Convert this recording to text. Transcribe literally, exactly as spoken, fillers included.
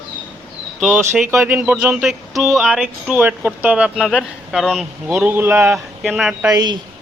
তো সেই কয়দিন পর্যন্ত একটু আর একটু ওয়েট করতে হবে আপনাদের, কারণ গরুগুলা কেনাটাই।